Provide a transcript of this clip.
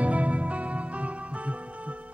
(no speech)